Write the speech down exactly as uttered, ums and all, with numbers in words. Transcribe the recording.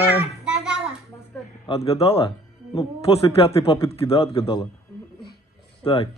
Отгадала. Отгадала? Ну, после пятой попытки, да, отгадала. Так.